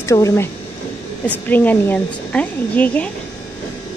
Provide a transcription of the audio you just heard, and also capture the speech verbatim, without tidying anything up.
Store में spring onions. ये क्या है?